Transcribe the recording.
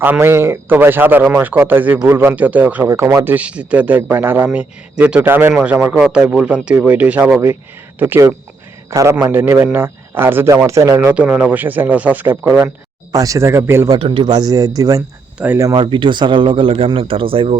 আমি তো ভাই সাধারণ মানুষ, কথায় যে ভুল ভ্রান্তি হতে সবাই ক্ষমা দৃষ্টিতে দেখবেন। আর আমি যেহেতু গ্রামের মানুষ, আমার কথায় ভুল ভ্রান্তি হইব, এটাই স্বাভাবিক। তো কেউ খারাপ মাইন্ডে নেবেন না। আর যদি আমার চ্যানেল নতুন হন, অবশ্যই চ্যানেল সাবস্ক্রাইব করবেন, পাশে থাকা বেল বাটনটি বাজিয়ে দিবেন, তাইলে আমার ভিডিও ছাড়ার লগে লগে আপনার তারা যাইব।